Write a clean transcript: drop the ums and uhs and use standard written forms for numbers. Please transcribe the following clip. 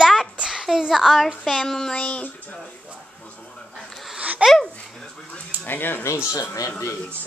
That is our family. Ooh. I don't need something that big.